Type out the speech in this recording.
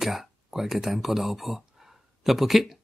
Qualche tempo dopo. Dopoché.